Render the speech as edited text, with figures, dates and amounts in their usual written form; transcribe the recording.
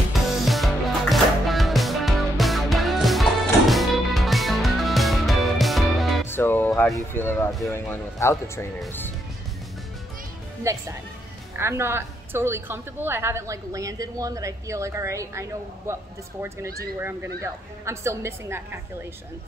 So how do you feel about doing one without the trainers? Next time. I'm not totally comfortable. I haven't like landed one that I feel like, all right, I know what this board's gonna do, where I'm gonna go. I'm still missing that calculation.